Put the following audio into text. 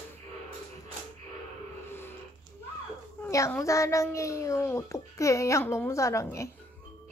양 사랑해요. 어떡해. 양 너무 사랑해.